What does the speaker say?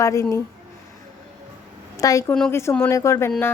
পারিনি, তাই কোনো কিছু মনে করবেন না।